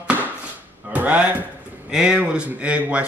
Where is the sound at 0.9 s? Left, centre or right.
Right.